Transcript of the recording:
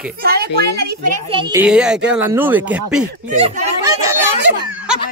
¿Sabe cuál es la diferencia ahí? Y ella se queda en las nubes, que es pisque.